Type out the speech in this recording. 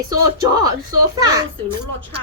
So jaw, so fat.